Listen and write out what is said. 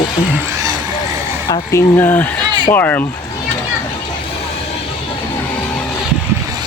Ating farm.